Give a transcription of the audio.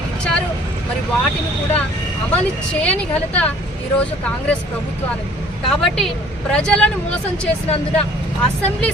ఇచ్చారు. మరి వాటిని కూడా అమలు చేయని ఘనత ఈరోజు కాంగ్రెస్ ప్రభుత్వానికి. కాబట్టి ప్రజలను మోసం చేసినందున అసెంబ్లీ.